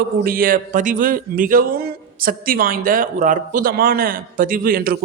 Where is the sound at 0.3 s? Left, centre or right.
Right.